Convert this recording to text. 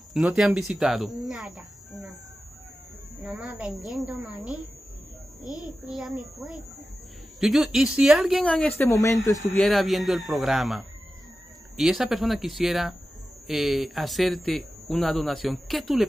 ¿No te han visitado? Nada, no. Nomás vendiendo maní y cría mi puerco. Yuyu, y si alguien en este momento estuviera viendo el programa y esa persona quisiera hacerte una donación, ¿qué tú le